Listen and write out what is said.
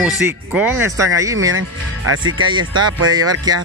Musicón están ahí, miren. Así que ahí está, puede llevar que